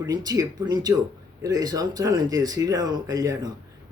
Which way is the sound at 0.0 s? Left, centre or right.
Centre.